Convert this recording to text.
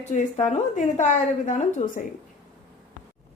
చూపిస్తాను. దీని తయారీ విధానం చూసేయండి.